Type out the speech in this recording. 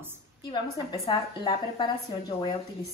Y vamos a empezar la preparación. Yo voy a utilizar